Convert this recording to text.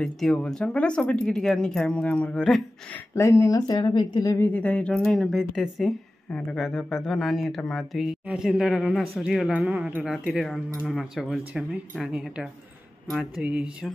Veggie ଦିଅ ବୋଲଛନ୍, ବେଲେ ସବେ ଟିକେ ଟିକେ ଆନି ଖାଏମୁ ଆମର୍ ଘରେ। ଲାଇନ୍ ନିନ, ସିଆଡ଼େ ଭେଜିଥିଲେ ବି ହେଇଥିତା, ହିଟର୍ ନାଇନ, ଭେଜି ଦେସି। ଆରୁ ଗାଧୁଆ ପାଧୁଆ ନାନୀ ଏଟା ମାଛ୍ ଧୁଇ। ଯେନ୍ତା ରନ୍ଧା ସରିଗଲାନ, ଆରୁ ରାତିରେ ରାନ୍ଧମାନ ମାଛ ବୋଲଛେ ମୁଇଁ। ନାନୀ ଏଟା ମାଛ୍ ଧୁଇ ଯାଇଛନ୍।